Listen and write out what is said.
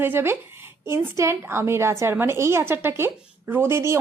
হয়ে যাবে ইনস্ট্যান্ট আমের আচার। মানে এই আচারটাকে রোদে দিয়ে।